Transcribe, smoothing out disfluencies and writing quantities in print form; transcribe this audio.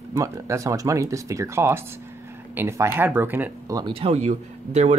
That's how much money this figure costs. And if I had broken it, let me tell you, there would